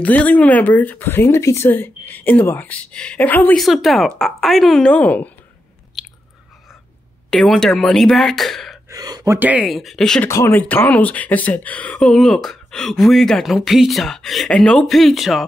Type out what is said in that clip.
Literally remembered putting the pizza in the box. It probably slipped out. I don't know. They want their money back? Well, dang, they should have called McDonald's and said, oh, look, we got no pizza. And no pizza.